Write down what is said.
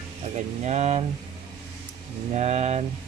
Ganyan. Ganyan.